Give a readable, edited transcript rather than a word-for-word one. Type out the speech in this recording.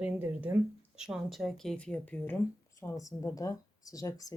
İndirdim. Şu an çay keyfi yapıyorum. Sonrasında da sıcak.